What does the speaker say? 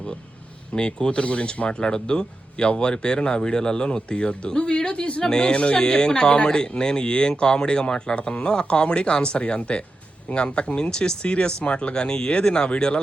మీ కూతురు గురించి మాట్లాడొద్దు, ఎవ్వరి పేరు నా వీడియోలలో నువ్వు తీయొద్దు. నువ్వు వీడియో తీసినప్పుడు నేను ఏం కామెడీగా మాట్లాడుతున్నానో ఆ కామెడీకి ఆన్సర్ ఇయ్యి, అంతే. ఇంక అంతకు మించి సీరియస్ మాటలు కానీ ఏది నా వీడియోలో.